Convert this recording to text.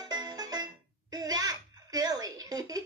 That's silly.